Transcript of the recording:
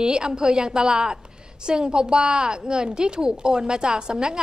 อำเภอยางตลาด ซึ่งพบว่าเงินที่ถูกโอนมาจากสำนักงาน